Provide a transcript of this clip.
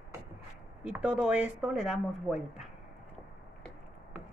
Y todo esto le damos vuelta.